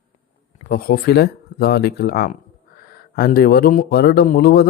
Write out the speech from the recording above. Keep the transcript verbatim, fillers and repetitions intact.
ஃபஹுஃபில தாலிகல் ஆம், அன்றைய வரும் வருடம் முழுவதும்.